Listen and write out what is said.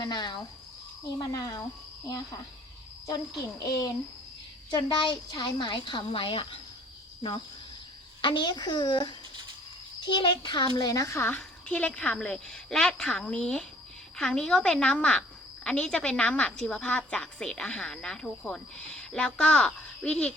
มะนาว มีมะนาวเนี่ยค่ะ จนกิ่งเอ็น จนได้ใช้ไม้ค้ำไว้อะ เนาะ อันนี้คือ ที่เล็กทำเลยนะคะ ที่เล็กทำเลย และถังนี้ก็เป็นน้ำหมัก อันนี้จะเป็นน้ำหมักชีวภาพจากเศษอาหารนะทุกคน แล้วก็วิธี